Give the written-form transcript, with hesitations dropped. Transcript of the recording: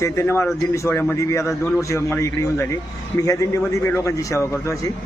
चैतन्य महाराज दिंडी सोहळ्यामध्ये बी आता 2 वर्ष मला इकडे येऊन झाली. मी ह्या दिंडीमध्ये बी लोकांची सेवा करतो अशी.